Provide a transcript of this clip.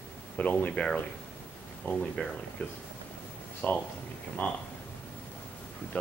But only barely. Only barely, because salt, I mean, come on. Who